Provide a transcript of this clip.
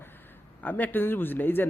আমি একটা জিনিস বুঝি না, এই যে।